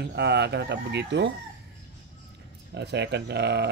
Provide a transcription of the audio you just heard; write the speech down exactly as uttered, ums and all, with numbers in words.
Uh, akan tetap begitu. Uh, saya akan uh,